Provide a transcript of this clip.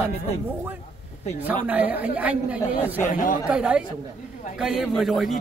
Phượng Vũ ấy. Sau này anh ấy sở hữu cây đấy. Cây ấy vừa rồi đi.